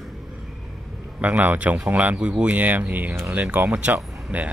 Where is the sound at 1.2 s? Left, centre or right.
Right.